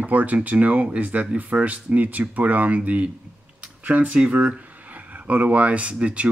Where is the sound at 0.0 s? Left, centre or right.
Right.